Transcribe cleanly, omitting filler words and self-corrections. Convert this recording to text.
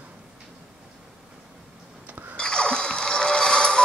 (no speech)